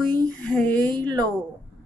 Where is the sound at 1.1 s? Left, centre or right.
Centre.